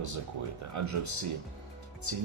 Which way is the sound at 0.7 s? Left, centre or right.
Right.